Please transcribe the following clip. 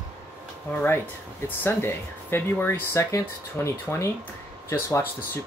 All right, it's Sunday, February 2nd, 2020. Just watched the Super